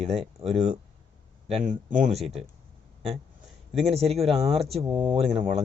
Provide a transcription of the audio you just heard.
ഒരു 2-3 ഷീറ്റ്. ഇതിങ്ങനെ ശരിക്കും ഒരു ആർച്ച് പോലെ ഇങ്ങനെ.